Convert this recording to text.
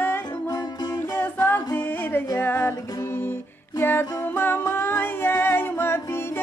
Uma filha solteira e a alegria de uma mãe é uma filha.